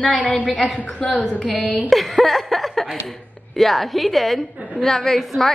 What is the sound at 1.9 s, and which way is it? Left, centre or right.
A woman's voice, centre.